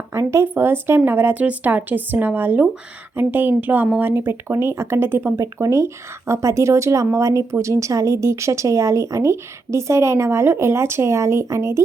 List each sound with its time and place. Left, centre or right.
0.1 s a woman's voice: right